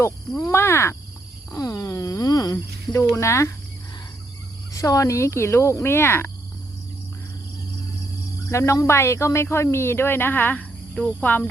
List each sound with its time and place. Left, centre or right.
0.4 s frog: left
1.5 s speech: left
1.9 s a sound: left
3.2 s speech: left
4.7 s speech: left
5.8 s frog: left
8.4 s speech: left